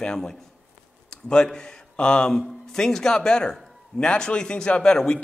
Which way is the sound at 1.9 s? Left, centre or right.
Centre.